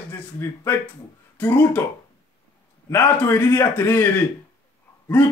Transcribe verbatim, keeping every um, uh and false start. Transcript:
Disrespectful to Ruto. Na atwĩrire atĩrĩrĩ. Ruto.